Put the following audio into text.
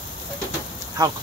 How